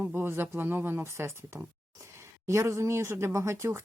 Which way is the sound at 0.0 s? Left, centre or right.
Right.